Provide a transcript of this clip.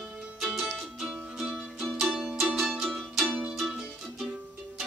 (no speech)